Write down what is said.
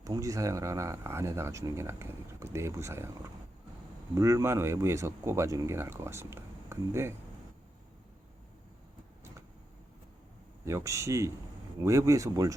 봉지 사양을 하나 안에다가 주는 게 낫겠네요. 그 내부 사양으로 물만 외부에서 꼽아주는 게 나을 것 같습니다. 근데 역시 외부에서 뭘